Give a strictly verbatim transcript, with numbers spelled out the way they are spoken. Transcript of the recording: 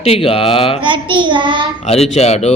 గట్టిగా గట్టిగా అరిచాడు.